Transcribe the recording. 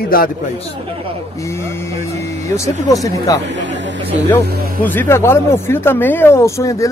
Idade para isso. E eu sempre gostei de carro, entendeu? Inclusive agora meu filho também, o sonho dele.